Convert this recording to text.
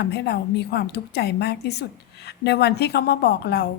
ำให้เรามีความทุกข์ใจมากที่สุด ในวันที่เขามาบอกเรา